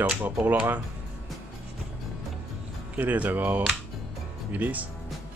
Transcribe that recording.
有個 bolt lock 啦，跟住就個 release。